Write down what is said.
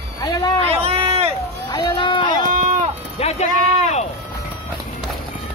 Ayo lo. Ayo. Ayo lo. Ayo. Jajak ayo.